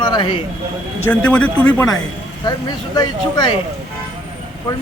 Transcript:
आहे. जनतेमध्ये तुम्ही पण आहे. साहेब, मी सुद्धा इच्छुक आहे. पण.